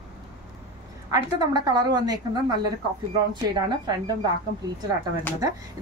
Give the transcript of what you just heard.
അടുത്ത നമ്മുടെ കളർ വന്നേക്കുന്നത് നല്ലൊരു കോഫി ബ്രൗൺ ഷെയ്ഡാണ്. ഫ്രണ്ടും ബാക്കും പ്ലീറ്റഡ് ആയിട്ട് വരുന്നത്.